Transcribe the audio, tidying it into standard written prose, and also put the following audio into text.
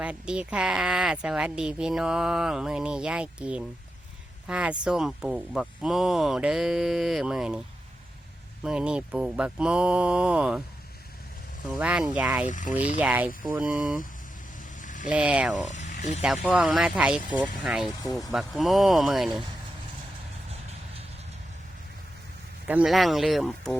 วัสดีค่ะ สวัสดีพี่น้อง มื้อนี้ยายกิน ผ้าส้มปลูกบักโม่เด้อมื้อนี้ปลูกบักโม่ ว่านยายปุ๋ยยายฝุ่น แล้วอีตาพ่องมาไถกบให้ปลูกบักโม่มื้อนี้ กำลังเริ่มปลู